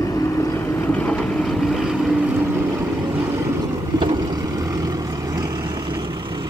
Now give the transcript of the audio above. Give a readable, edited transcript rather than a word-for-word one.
(no speech)